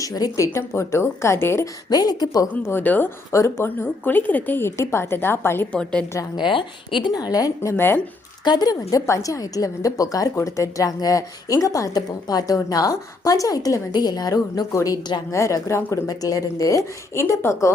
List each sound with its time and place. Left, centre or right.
0.0 s speech: left
1.9 s a woman's voice: left
2.6 s a woman's voice: left
3.3 s speech: left
3.8 s a woman's voice: left
5.7 s a woman's voice: centre
7.0 s a woman's voice: left
7.7 s a woman's voice: left
8.4 s a woman's voice: left
10.3 s a woman's voice: left
14.8 s a woman's voice: left
15.3 s speech: left